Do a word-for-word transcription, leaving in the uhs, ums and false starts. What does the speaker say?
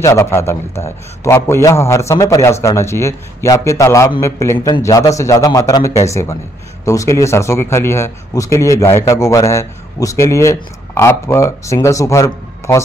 ज़्यादा फायदा मिलता है। तो आपको यह हर समय प्रयास करना चाहिए कि आपके तालाब में प्लैंकटन ज़्यादा से ज़्यादा मात्रा में कैसे बने। तो उसके लिए सरसों की खली है, उसके लिए गाय का गोबर है, उसके लिए आप single super.